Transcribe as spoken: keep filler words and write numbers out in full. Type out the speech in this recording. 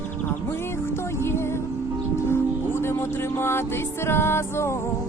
А ми, хто є, будемо триматись разом.